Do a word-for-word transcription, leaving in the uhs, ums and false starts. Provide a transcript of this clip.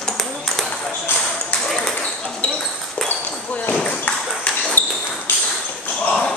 뭐야?